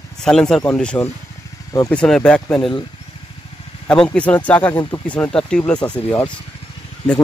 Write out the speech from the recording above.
Silencer condition এবং পিছনের back panel এবং পিছনের চাকা কিন্তু পিছনেরটা টিউবলেস আছে ভিউয়ার্স। দেখুন।